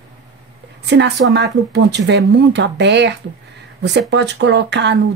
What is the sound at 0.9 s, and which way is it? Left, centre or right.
Speech, right.